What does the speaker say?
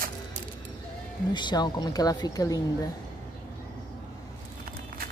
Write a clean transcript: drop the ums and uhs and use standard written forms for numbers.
No chão, como é que ela fica linda.